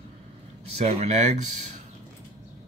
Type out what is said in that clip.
7 eggs.